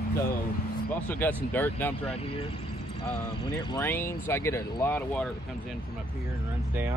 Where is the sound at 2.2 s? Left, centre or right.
Centre.